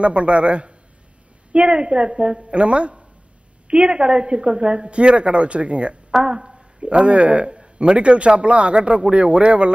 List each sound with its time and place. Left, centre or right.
0.0 s speech: right